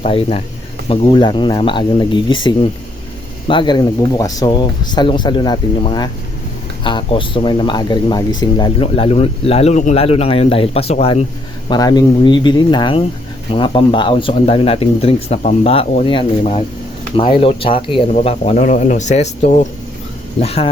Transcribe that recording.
Tayo na magulang na maagang nagigising, maaga rin nagbubukas. So, salong-salo natin yung mga customer na maaga rin magising, lalo na ngayon dahil pasukan, maraming bumibili ng mga pambaon. So, ang dami nating drinks na pambaon. Yan, may mga Milo, Chuckie, ano ba, kung ano, Zesto, lahat.